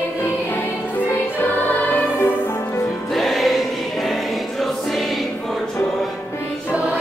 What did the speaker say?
The angels rejoice. Today the angels sing for joy. Rejoice.